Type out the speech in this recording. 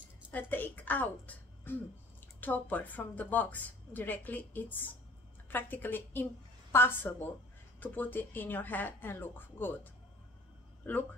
A take out topper from the box directly, it's practically impossible to put it in your hair and look good. Look.